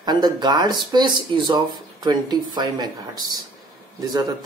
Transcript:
And the guard space is of 25 megahertz. These are the